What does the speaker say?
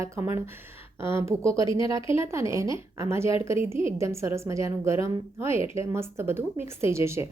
ખમણ ભૂકો કરીને રાખેલા હતા ને એને આમાં જ એડ કરી દઈએ. એકદમ સરસ મજાનું ગરમ હોય એટલે મસ્ત બધું મિક્સ થઈ જશે.